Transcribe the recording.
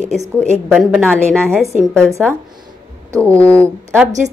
इसको एक बन बना लेना है सिंपल सा। तो आप जिस